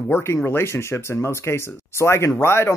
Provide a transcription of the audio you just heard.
working relationships in most cases. So I can ride on